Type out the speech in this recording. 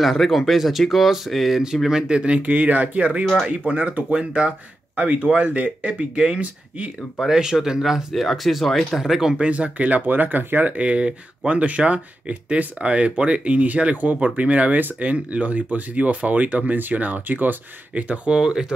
Las recompensas, chicos, simplemente tenéis que ir aquí arriba y poner tu cuenta habitual de Epic Games y para ello tendrás acceso a estas recompensas que la podrás canjear cuando ya estés por iniciar el juego por primera vez en los dispositivos favoritos mencionados. Chicos, estos